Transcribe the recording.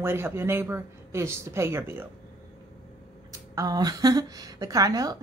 Way to help your neighbor is to pay your bill. The car note.